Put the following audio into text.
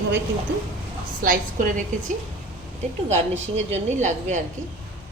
এভাবে কিন্তু স্লাইস করে রেখেছি, এটা একটু গার্নিশিংয়ের জন্যই লাগবে আর কি।